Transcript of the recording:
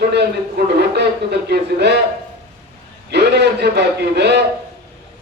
ನಿಂತ್ಕೊಂಡು ಲೋಕಾಯುಕ್ತದಲ್ಲಿ ಕೇಸ್ ಇದೆ, ಗೇಣಿ ಅರ್ಜಿ ಬಾಕಿ ಇದೆ.